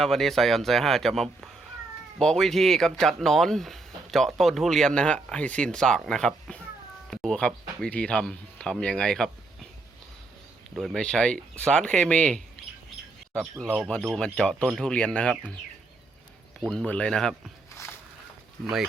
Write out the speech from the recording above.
วันนี้ไซออนไซห้าจะมา บอกวิธีกำจัดหนอนเจาะต้นทุเรียนนะฮะให้สิ้นซากนะครับ ดูครับวิธีทำยังไงครับ โดยไม่ใช้สารเคมี ครับเรามาดูมันเจาะต้นทุเรียนนะครับ พุนหมดเลยนะครับ ไม่